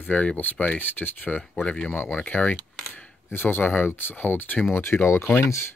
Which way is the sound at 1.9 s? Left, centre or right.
Left.